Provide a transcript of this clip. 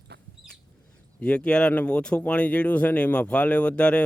જે ક્યારાને ઓછું પાણી ચડ્યું છે ને એમાં ફાલે વધારે.